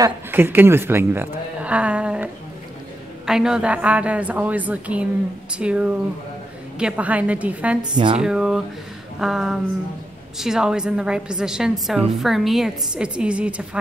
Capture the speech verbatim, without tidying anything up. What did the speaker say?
Can, can you explain that? Uh, I know that Ada is always looking to get behind the defense. Yeah. To um, she's always in the right position. So for me, it's it's easy to find.